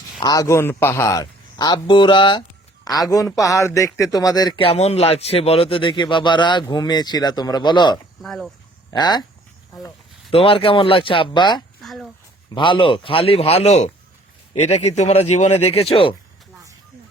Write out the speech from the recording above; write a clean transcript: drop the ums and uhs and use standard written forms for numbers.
আগুন পাহাড়। আব্বুরা, আগুন পাহাড় দেখতে তোমাদের কেমন লাগছে বলো তো দেখি বাবারা? ঘুমিয়েছিলা তোমরা, বলো। ভালো। হ্যাঁ, ভালো। তোমার কেমন লাগছে আব্বা? ভালো। ভালো, খালি ভালো। এটা কি তোমরা জীবনে দেখেছো? না।